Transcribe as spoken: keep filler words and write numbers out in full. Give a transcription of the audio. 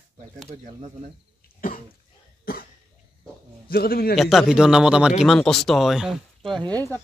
এটা ভিডিঅ'ৰ নামত আমাৰ কিমান কষ্ট হয়।